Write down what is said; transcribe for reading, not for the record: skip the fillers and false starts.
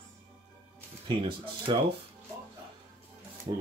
The penis itself. We're